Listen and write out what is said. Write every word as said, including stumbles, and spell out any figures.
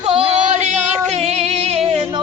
Полі.